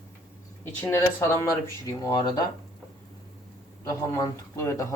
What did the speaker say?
İçinde de salamları pişireyim o arada. Daha mantıklı ve daha